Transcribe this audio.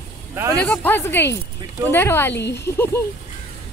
वो देखो फंस गई उधर वाली।